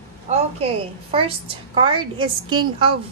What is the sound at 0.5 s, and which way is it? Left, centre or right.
A woman's voice, centre.